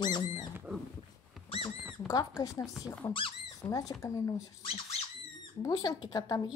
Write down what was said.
Беременная. Гавкаешь на всех, вон, с мячиками носишься. Бусинки-то там.